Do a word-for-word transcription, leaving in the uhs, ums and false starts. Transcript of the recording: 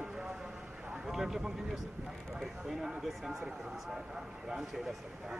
ఎట్లా ఎట్లా ఫంక్షన్ చేస్తుంది? అక్కడికి పోయిన ఇదే సెన్సర్ ఇక్కడ ఉంది సార్, ఆన్ చేయలేదు సార్.